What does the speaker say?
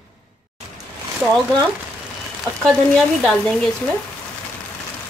100 ग्राम अक्खा धनिया भी डाल देंगे इसमें।